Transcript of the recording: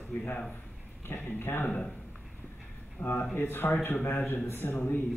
We have in Canada. It's hard to imagine the Sinhalese.